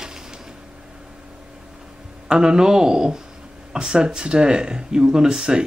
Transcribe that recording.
And I know I said today you were going to see.